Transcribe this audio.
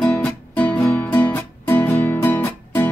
(no speech)